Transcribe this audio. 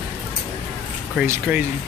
Crazy, crazy.